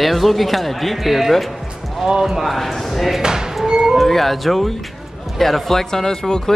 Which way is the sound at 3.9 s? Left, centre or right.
Centre.